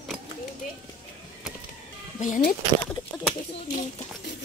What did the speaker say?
Bayanit.